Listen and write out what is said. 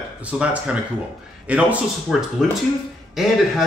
So that's kind of cool. It also supports Bluetooth, and it has